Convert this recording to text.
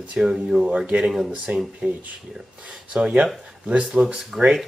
The two of you are getting on the same page here. So yep, this looks great.